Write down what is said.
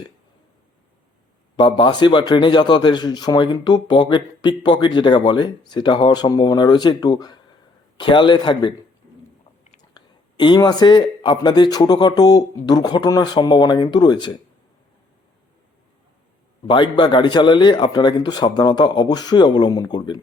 বা বাসে বা ট্রেনে যাতায়াতের সময় কিন্তু পিক পকেট যেটাকে বলে সেটা হওয়ার সম্ভাবনা রয়েছে, একটু খেয়ালে থাকবেন। এই মাসে আপনাদের ছোটোখাটো দুর্ঘটনার সম্ভাবনা কিন্তু রয়েছে। বাইক বা গাড়ি চালালে আপনারা কিন্তু সাবধানতা অবশ্যই অবলম্বন করবেন।